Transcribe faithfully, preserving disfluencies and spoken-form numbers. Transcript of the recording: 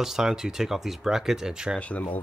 It's time to take off these brackets and transfer them over.